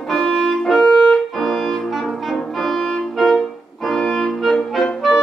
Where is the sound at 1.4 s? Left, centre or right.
Centre.